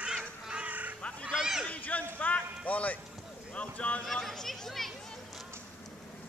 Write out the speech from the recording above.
Back you go, Collegians, back. Molly. Well done.